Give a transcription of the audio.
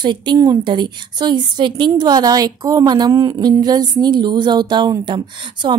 Sweating ఉంటుంది. So ఈ sweating ద్వారా ఎక్కువ మనం మినరల్స్ని లూజ్ అవుతూ ఉంటాం. సో ఆ